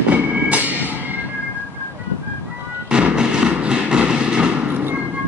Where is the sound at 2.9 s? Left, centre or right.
Centre.